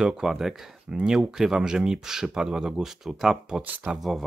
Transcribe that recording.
Okładek. Nie ukrywam, że mi przypadła do gustu ta podstawowa.